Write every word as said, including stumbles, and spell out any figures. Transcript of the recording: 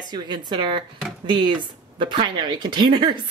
You would consider these the primary containers.